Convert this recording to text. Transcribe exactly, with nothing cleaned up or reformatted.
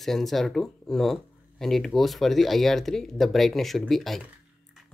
Sensor to no, and it goes for the I R three, the brightness should be high.